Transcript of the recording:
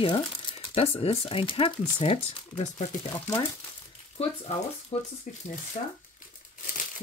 Hier, das ist ein Kartenset. Das packe ich auch mal kurz aus, kurzes Geknister.